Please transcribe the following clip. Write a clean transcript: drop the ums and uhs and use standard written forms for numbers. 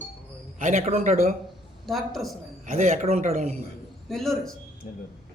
ఆయన ఎక్కడ ఉంటాడు? డాక్టర్ సార్ ఆయన. అదే ఎక్కడ ఉంటాడు అంటున్నా. నెల్లూరు సార్.